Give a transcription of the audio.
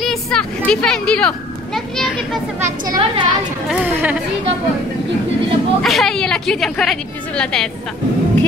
Lissa, difendilo! Non credo che possa farcela. Guarda, così dopo gli chiudi la bocca. Gliela chiudi ancora di più sulla testa. Che